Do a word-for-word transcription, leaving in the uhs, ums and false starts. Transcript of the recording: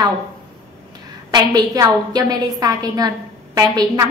Bạn bị gầu do Melissa gây nên. Bạn bị nấm.